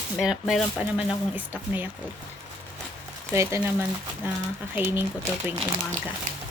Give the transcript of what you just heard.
Meron pa naman akong stock na Yakult. So, ito naman, kakainin ko to tuwing umaga.